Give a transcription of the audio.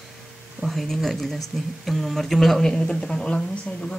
Wah, ini nggak jelas nih. Yang nomor jumlah unit yang dikerjakan ulang ini saya juga.